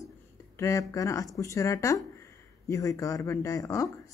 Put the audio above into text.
ٹرٛیپ کَران۔ اَتھ کُس چھُ رَٹان؟ یِہوٚے کاربن ڈاے۔